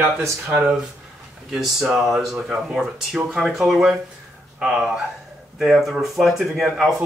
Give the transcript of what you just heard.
Got this kind of, I guess, this is like a more of a teal kind of colorway. They have the reflective, again, Alphalete.